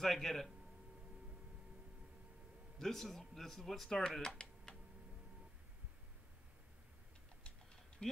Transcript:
I get it. This is what started it.